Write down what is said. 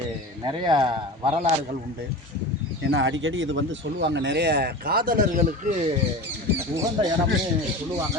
நிறையா வரலாறுகள் உண்டு. ஏன்னா அடிக்கடி இது வந்து சொல்லுவாங்க, நிறைய காதலர்களுக்கு உகந்த இடம்னு சொல்லுவாங்க.